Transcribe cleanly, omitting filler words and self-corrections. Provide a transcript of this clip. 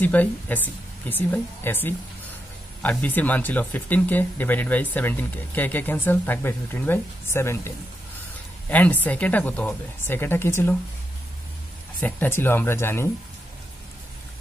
By AC, BC by AC. আর বিসির মান ছিল 15K divided by 17K, K K cancel, থাকবে 15 by 17। And সেকেটা কত হবে? সেকেটা কি ছিল? সেকটা ছিল আমরা জানি।